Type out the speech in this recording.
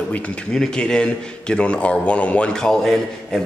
That we can communicate in, get on our one-on-one call in, and